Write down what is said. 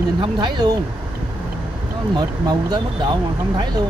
Nhìn không thấy luôn, nó mịt mù tới mức độ mà không thấy luôn.